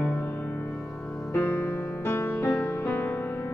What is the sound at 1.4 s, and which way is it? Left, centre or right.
Music, left.